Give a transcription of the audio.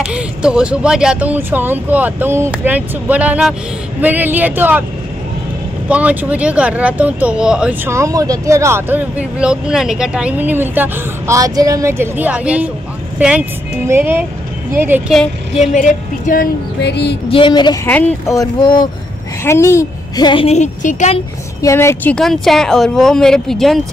तो सुबह जाता हूँ, शाम को आता हूँ। फ्रेंड्स बड़ा ना मेरे लिए तो आप 5 बजे घर आता हूँ तो शाम हो जाती है, रात हो, फिर व्लॉग बनाने का टाइम ही नहीं मिलता। आज ज़रा मैं जल्दी आ गया। तो फ्रेंड्स मेरे ये देखें, ये मेरे पिजन, ये मेरे हैन और वो हैनी चिकन, ये मेरे चिकन्स हैं और वो मेरे पिजन्स।